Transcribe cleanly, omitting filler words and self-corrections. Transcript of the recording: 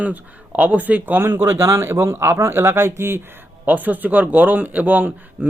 অবশ্যই কমেন্ট করে জানান এবং আপনার এলাকায় কি অস্বস্তিকর গরম এবং